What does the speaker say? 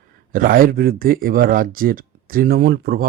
রায়ের বিরুদ্ধে এবার রাজ্যের তৃণমূল প্রভাব।